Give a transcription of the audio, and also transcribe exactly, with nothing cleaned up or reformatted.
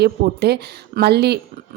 போட்டு மல்லி.